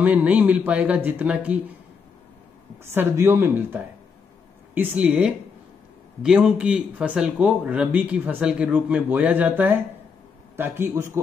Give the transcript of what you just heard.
हमें नहीं मिल पाएगा जितना कि सर्दियों में मिलता है। इसलिए गेहूं की फसल को रबी की फसल के रूप में बोया जाता है ताकि उसको।